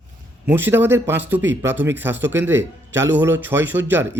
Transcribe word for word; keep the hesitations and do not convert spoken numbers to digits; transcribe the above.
মুর্শিদাবাদের পাঁচথুপি প্রাথমিক স্বাস্থ্যকেন্দ্রে চালু হলো ছয় শয্যার।